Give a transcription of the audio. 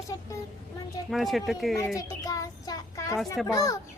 మన చెట్టుకి కాస్తే.